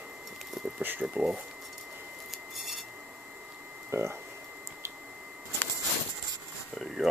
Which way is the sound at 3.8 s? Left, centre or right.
Right.